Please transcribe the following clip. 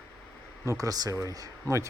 Ну, красивий. Ну,